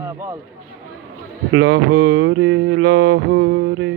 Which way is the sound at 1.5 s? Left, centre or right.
Right.